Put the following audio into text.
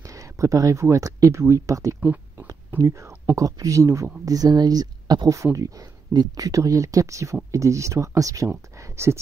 Préparez-vous à être ébloui par des contenus encore plus innovants, des analyses approfondies, des tutoriels captivants et des histoires inspirantes. Cette